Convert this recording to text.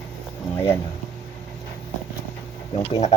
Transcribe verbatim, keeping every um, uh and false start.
Ayan, oh. Yung pinaka